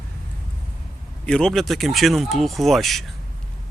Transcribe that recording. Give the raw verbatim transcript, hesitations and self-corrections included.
І роблять таким чином плуг важче.